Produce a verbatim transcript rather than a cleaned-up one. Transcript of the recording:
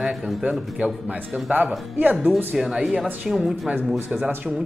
Né, cantando, porque é o que mais cantava. E a Dulce e a Anahí, elas tinham muito mais músicas, elas tinham muito